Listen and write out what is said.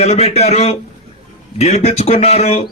నిలబెట్టారు, గెలిపించుకున్నారు.